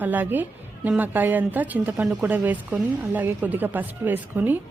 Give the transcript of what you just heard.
అలాగే నిమ్మకాయ అంతా చింతపండు కూడా వేసుకొని, అలాగే కొద్దిగా పసుపు వేసుకొని.